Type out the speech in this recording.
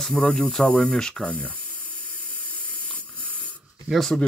Smrodził całe mieszkanie. Ja sobie